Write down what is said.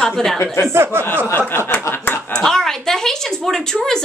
Top of that list. All right, the Haitians Board of Tourism.